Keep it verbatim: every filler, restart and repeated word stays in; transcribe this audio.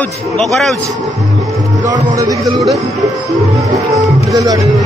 ବଘରା ହଉଛି। ଦେଖିଦେଲୁ ଗୋଟେ। ଦେଲୁ।